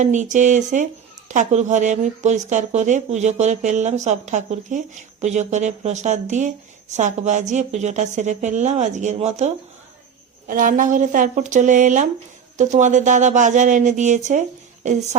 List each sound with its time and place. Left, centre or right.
0.0 s speech: right